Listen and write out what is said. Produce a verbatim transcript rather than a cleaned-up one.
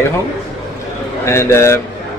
Home, and uh,